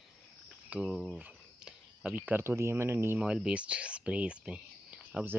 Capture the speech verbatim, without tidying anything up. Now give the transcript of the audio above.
तो अभी कर तो दिया मैंने नीम oil based spray इस पर। अब।